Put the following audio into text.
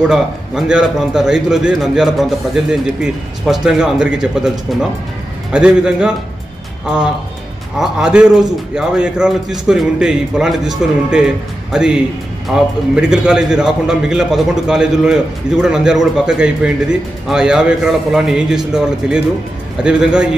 కూడా నంద్యాల ప్రాంత రైతులదే, నంద్యాల ప్రాంత ప్రజలదే అని చెప్పి స్పష్టంగా అందరికీ చెప్పదలుచుకున్నాం. అదేవిధంగా అదే రోజు 50 ఎకరాలను తీసుకొని ఉంటే, ఈ పొలాన్ని తీసుకొని ఉంటే అది ఆ మెడికల్ కాలేజీ రాకుండా మిగిలిన 11 కాలేజీల్లో ఇది కూడా నంద్యాల కూడా పక్కకి అయిపోయింది. ఆ 50 ఎకరాల పొలాన్ని ఏం చేసిండో వాళ్ళకి తెలియదు. అదేవిధంగా ఈ